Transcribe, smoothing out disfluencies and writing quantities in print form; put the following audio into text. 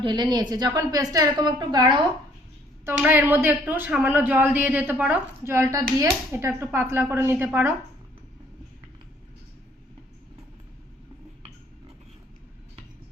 ঢেলে নিয়েছি। যখন পেস্টটা এরকম একটু গাঢ়, তোমরা এর মধ্যে একটু সামান্য জল দিয়ে দিতে পারো। জলটা দিয়ে এটা একটু পাতলা করে নিতে পারো।